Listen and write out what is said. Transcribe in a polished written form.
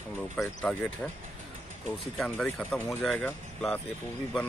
हम लोगों का एक टारगेट है, तो उसी के अंदर ही ख़त्म हो जाएगा। प्लस FOB बन।